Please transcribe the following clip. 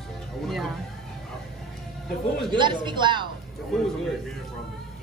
Yeah. The food was good. You gotta speak loud. The food was good.